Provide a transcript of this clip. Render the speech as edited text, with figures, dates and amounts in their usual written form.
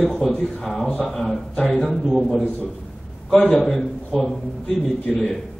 คนที่ขาวสะอาดใจทั้งดวงบริสุทธิ์ ก็ยังเป็นคนที่มีกิเลส